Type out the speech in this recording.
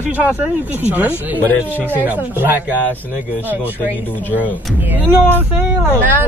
You trying to say you think he Drake? But if she seen a black ass nigga, she gonna think he do drugs. Yeah. You know what I'm saying? Like, nah,